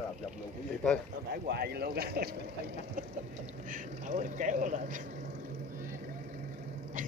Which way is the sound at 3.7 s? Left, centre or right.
Right.